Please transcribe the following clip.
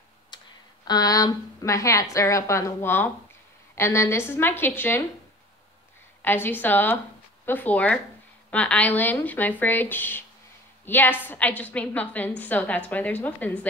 My hats are up on the wall. And then this is my kitchen, as you saw before. My island, my fridge. Yes, I just made muffins, so that's why there's muffins there.